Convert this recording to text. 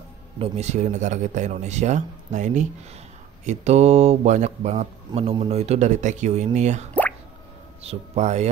Domisili negara kita Indonesia. Nah, ini itu banyak banget menu-menu itu dari TQ ini ya, supaya.